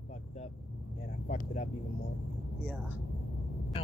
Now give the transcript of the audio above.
Fucked up, and I fucked it up even more. Yeah.